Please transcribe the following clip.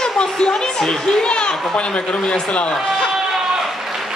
Emoción y energía. Acompáñame, Kurumi, de este lado.